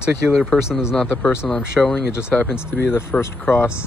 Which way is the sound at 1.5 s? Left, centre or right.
Centre.